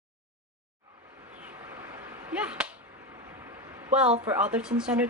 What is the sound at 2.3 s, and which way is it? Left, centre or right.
Whip, centre.